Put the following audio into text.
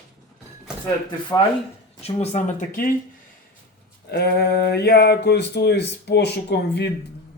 Це Тефаль. Чому саме такий? Я користуюсь пошуком від.